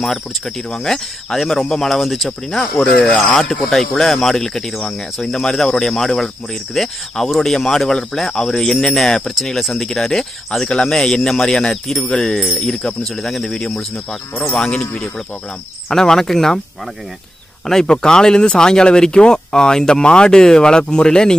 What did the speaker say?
மாடு பிடிச்சி கட்டிடுவாங்க. அதே மாதிரி ரொம்ப மழை வந்துச்சு அப்படின்னா ஒரு ஆட்டு கொட்டாய்க்குள்ளே மாடுகள் கட்டிடுவாங்க. ஸோ இந்த மாதிரி தான் அவருடைய மாடு வளர்ப்பு முறை இருக்குது. அவருடைய மாடு வளர்ப்பில் அவர் என்னென்ன பிரச்சனைகளை சந்திக்கிறாரு, அதுக்கெல்லாமே என்ன மாதிரியான தீர்வுகள் இருக்குது அப்படின்னு சொல்லி தாங்க இந்த வீடியோ முழுசுமே பார்க்க போகிறோம். வாங்க இன்னைக்கு வீடியோக்குள்ளே போகலாம். அண்ணா வணக்கங்கண்ணா. வணக்கங்க. அண்ணா, இப்போ காலையிலேருந்து சாயங்காலம் வரைக்கும் இந்த மாடு வளர்ப்பு முறையில் நீங்கள்